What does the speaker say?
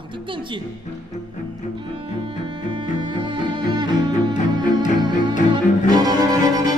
得更紧。